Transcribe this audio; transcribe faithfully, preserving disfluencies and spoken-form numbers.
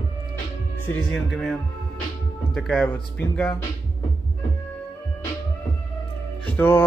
С резинками. Такая вот спинка. Что